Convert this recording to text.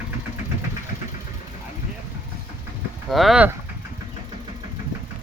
હા.